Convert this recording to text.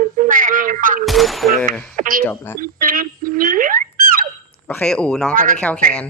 เออ จบแล้ว โอเค อู่น้องเขาได้แค่แคน